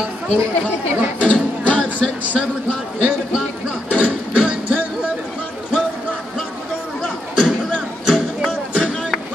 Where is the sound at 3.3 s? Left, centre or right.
Centre.